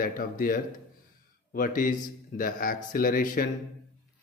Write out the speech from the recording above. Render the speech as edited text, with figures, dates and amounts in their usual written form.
That of the earth. What is the acceleration?